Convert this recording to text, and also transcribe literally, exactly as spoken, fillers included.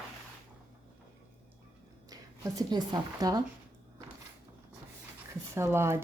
Pasif hesapta kısa vade.